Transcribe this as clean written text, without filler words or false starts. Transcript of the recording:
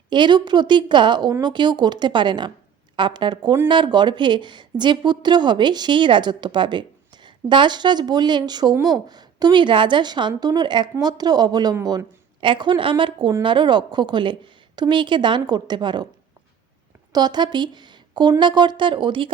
এরূপ প্রতিজ্ঞা অন্য কেউ করতে পারে না। আপনার কন্যার গর্ভে যে পুত্র হবে সেই রাজত্ব পাবে। দাসরাজ বললেন, সৌম্য, তুমি রাজা শান্তনুর একমাত্র অবলম্বন, এখন আমার কন্যারও রক্ষক হলে তুমি একে দান করতে পারো। তথাপি কন্যাকর্তার অধিকার।